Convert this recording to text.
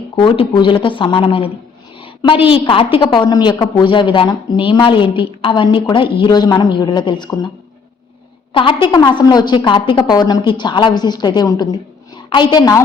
కోటి పూజలతో సమానమైనది. మరి ఈ కార్తీక పౌర్ణమి యొక్క పూజా విధానం, నియమాలు ఏంటి, అవన్నీ కూడా ఈరోజు మనం ఈ వీడియోలో తెలుసుకుందాం. కార్తీక మాసంలో వచ్చే కార్తీక పౌర్ణమికి చాలా విశిష్టత అయితే ఉంటుంది. అయితే.